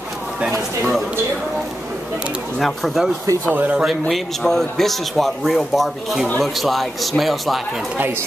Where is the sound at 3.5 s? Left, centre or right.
Right.